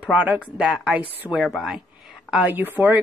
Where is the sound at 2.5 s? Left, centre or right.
Right.